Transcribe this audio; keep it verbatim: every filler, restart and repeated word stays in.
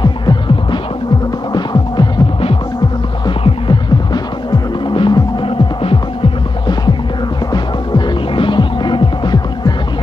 (no speech)